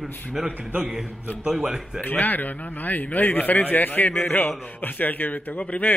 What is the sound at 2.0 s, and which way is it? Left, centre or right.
Speech, left.